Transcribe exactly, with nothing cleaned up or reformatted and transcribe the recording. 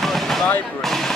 Library.